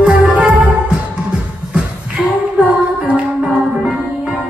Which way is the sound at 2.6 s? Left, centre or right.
Right.